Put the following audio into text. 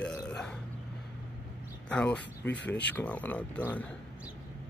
How a refinish come out when I'm done.